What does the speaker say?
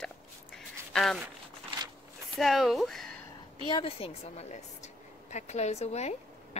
So the other things on my list: pack clothes away.